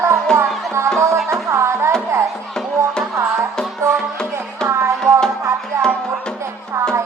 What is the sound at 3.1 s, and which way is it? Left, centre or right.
Music, right.